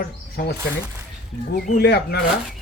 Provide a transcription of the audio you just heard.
সমস্যা নেই। গুগলে আপনারা